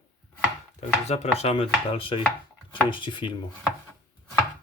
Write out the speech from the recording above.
Także zapraszamy do dalszej części filmu.